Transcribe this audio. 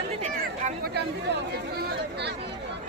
আর।